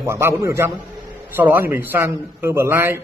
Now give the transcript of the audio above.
Khoảng 30-40%. Sau đó thì mình sang Herbalife.